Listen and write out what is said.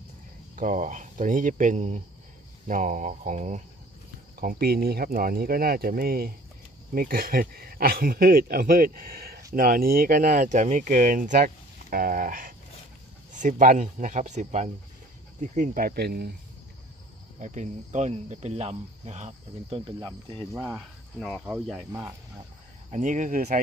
ก็ตัวนี้จะเป็น หน่อ ของปีนี้ครับหน่อนี้ก็น่าจะไม่เกินเอามืดหน่อนี้ก็น่าจะไม่เกินสัก10 วันนะครับ10 วัน ที่ขึ้นไปเป็นต้นไปเป็นลำนะครับไปเป็นต้นเป็นลำจะเห็นว่าหน่อเขาใหญ่มากนะครับอันนี้ก็คือไซ